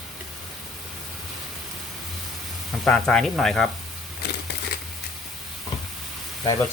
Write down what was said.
น้ำตาลทรายนิดหน่อยครับ ได้รส